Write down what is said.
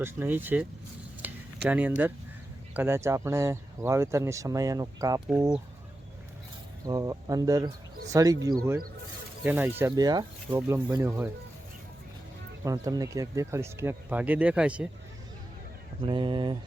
પ્રશ્ન એ છે કે આની અંદર કદાચ આપણે વાવેતરની સમયે એનું કાપું અંદર સડી ગયું હોય, તેના હિસાબે આ પ્રોબ્લેમ બન્યો હોય. પણ તમને ક્યાંક દેખાડીશ, ક્યાંક ભાગે દેખાય છે આપણે.